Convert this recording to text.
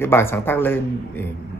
Cái bài sáng tác lên để.